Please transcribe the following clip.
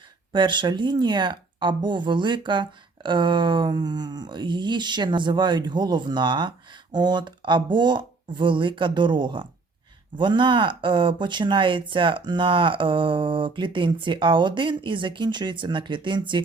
Перша лінія або велика, її ще називають головна, от, або велика дорога. Вона починається на клітинці А1 і закінчується на клітинці.